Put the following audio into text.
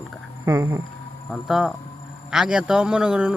হুম হুম। তো আগে তো মনে করুন।